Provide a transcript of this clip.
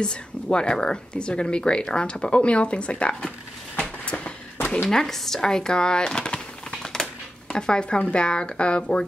Whatever. These are gonna be great. Or on top of oatmeal, things like that. Okay, next I got a 5-pound bag of